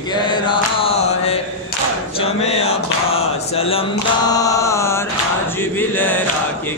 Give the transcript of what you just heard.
कह रहा है परचम अब्बास अलमदार आज भी लहरा के।